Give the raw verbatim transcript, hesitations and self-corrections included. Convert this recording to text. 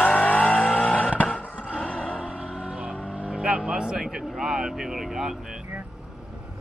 Well, if that Mustang could drive, he would have gotten it. Yeah.